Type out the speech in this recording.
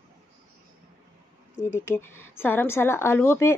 ये देखें सारा मसाला आलूओं पे।